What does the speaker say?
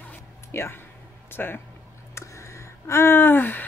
Yeah, so.